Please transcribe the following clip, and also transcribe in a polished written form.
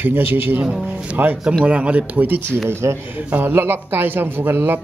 斷咗少少啫嘛。係咁我啦，我哋配啲字嚟寫，啊，粒粒皆辛苦嘅粒。